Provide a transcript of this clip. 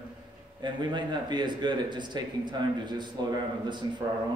And we might not be as good at just taking time to just slow down and listen for our own.